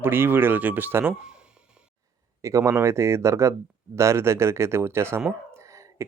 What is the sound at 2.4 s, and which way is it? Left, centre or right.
Speech, right.